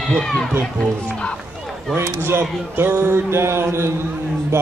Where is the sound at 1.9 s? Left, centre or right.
Right.